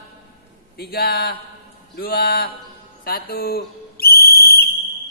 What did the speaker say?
3, 2, 1.